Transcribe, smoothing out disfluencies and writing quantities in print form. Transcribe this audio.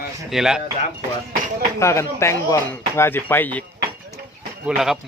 นี่แหละ พากันแต่งบ้องว่าสิไปอีก บุญละครับ